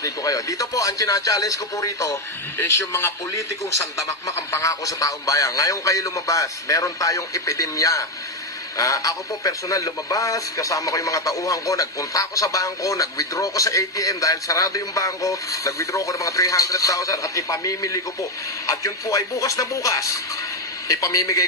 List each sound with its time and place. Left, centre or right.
0.0 s speech: left
2.6 s a man's voice: left
4.5 s speech: left